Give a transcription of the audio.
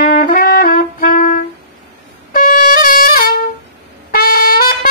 (no speech)